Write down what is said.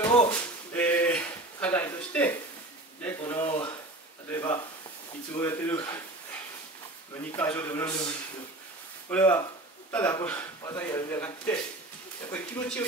を、課題として、ね、この例えばいつもやってる2箇所でも何でもいいけど、これはただこれ技やるんじゃなくて、やっぱり気持ちよく。